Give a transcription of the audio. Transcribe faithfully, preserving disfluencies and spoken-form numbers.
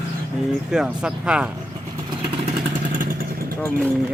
มีเครื่องซักผ้า ก็มี